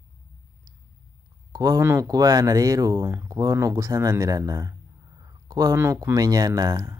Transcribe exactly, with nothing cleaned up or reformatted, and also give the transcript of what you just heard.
Kubaho ni ukubana rero, kubaho ni ugusananirana, kubaho ni ukumenyana.